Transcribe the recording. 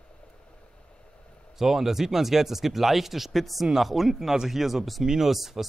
So, und da sieht man es jetzt, es gibt leichte Spitzen nach unten, also hier so bis minus, was